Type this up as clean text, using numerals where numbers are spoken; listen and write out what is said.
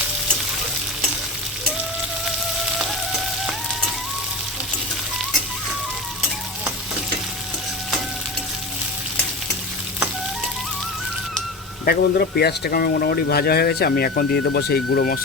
দেখো বন্ধুরা, পেঁয়াজটাকে আমার মোটামুটি ভাজা হয়ে গেছে। আমি এখন দিয়ে দেবো সেই গুঁড়ো মশলা।